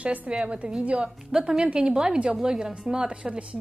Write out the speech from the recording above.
В это видео. В тот момент я не была видеоблогером, снимала это все для себя.